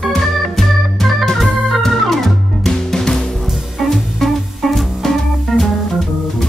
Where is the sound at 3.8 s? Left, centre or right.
Centre.